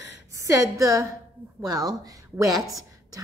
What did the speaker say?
Said the, well, wet.